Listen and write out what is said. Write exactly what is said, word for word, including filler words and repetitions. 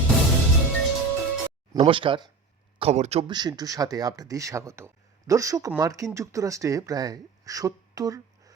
নমস্কার, খবর চব্বিশ ইন্টুর সাথে আপনাদের স্বাগত। দর্শক, মার্কিন যুক্তরাষ্ট্রে প্রায় সত্তর।